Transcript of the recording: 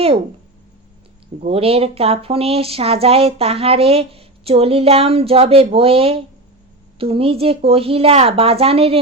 গোরের কাফনে সাজায় তাহারে চলিলাম যবে বয়ে, তুমি যে কহিলা বাজানের।